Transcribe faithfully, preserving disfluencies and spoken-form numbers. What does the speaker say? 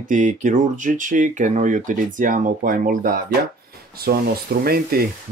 Chirurgici che noi utilizziamo qua in Moldavia sono strumenti.